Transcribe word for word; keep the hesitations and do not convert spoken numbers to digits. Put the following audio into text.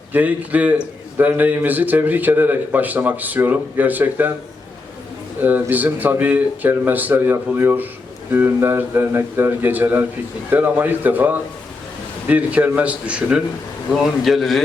Geyikli Derneğimizi tebrik ederek başlamak istiyorum. Gerçekten e, bizim tabii kermesler yapılıyor, düğünler, dernekler, geceler, piknikler ama ilk defa bir kermes düşünün. Bunun geliri